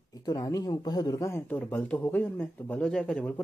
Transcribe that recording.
एक तो रानी है, ऊपर से दुर्गा है, तो बल तो हो गई उनमें, तो बल हो जाएगा जबलपुर।